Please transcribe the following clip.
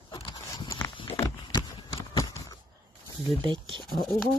Le bec en orange.